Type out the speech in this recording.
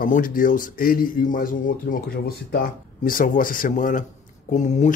A mão de Deus, ele e mais um outro irmão que eu já vou citar, me salvou essa semana, como muitos.